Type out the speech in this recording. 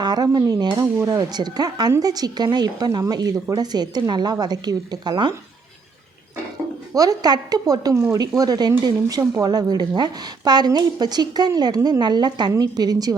அரை மணி நேரம் ஊற வச்சுருக்கேன். அந்த சிக்கனை இப்போ நம்ம இது கூட சேர்த்து நல்லா வதக்கி விட்டுக்கலாம். ஒரு தட்டு போட்டு மூடி ஒரு 2 நிமிஷம் போல் விடுங்க. பாருங்கள், இப்போ சிக்கன்லேருந்து நல்லா தண்ணி பிரிஞ்சு.